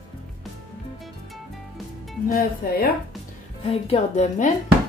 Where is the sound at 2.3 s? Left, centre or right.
Left.